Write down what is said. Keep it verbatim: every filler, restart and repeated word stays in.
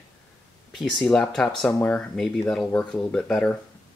P C laptop somewhere. Maybe that'll work a little bit better.